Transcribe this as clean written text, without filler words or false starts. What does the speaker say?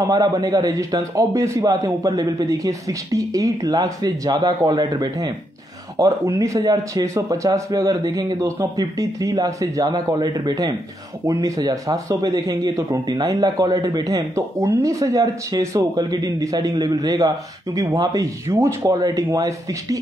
हमारा बनेगा resistance. Obvious सी बात है, ऊपर लेवल पे देखिए 68 लाख से ज्यादा कॉल राइटर बैठे हैं और 19,650 पे अगर देखेंगे दोस्तों 53 लाख से ज्यादा कॉल राइटर बैठे हैं। 19,700 पे देखेंगे तो 29 लाख कॉल राइटर बैठे हैं। तो 19,600 कल के दिन डिसाइडिंग लेवल रहेगा, क्योंकि वहां पे huge call writing हुआ है।